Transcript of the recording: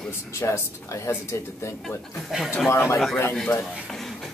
Chest. I hesitate to think what tomorrow might bring, but.